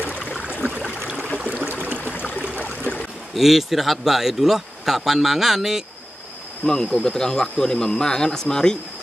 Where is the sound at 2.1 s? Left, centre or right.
Left.